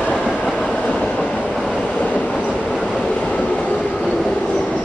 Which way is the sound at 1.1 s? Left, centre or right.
Left.